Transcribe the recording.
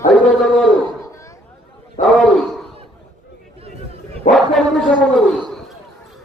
ఐదో వారు రావాలి. ఒక్క నిమిషం ఉన్నది.